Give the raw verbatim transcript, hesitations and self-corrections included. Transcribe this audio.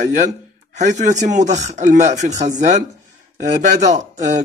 حيث يتم ضخ الماء في الخزان. بعد.